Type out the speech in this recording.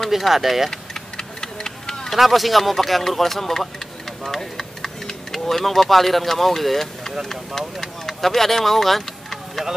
Biasa ada ya. Kenapa sih nggak mau pakai anggur kolesom, Bapak? Nggak mau. Oh, emang Bapak aliran nggak mau gitu ya? Aliran nggak mau. Tapi ada yang mau kan? Ya kalau